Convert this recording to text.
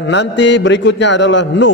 Nanti berikutnya adalah Nu.